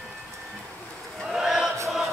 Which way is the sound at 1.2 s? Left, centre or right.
Centre.